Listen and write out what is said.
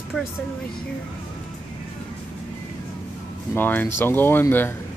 Person right here. Mines, don't go in there.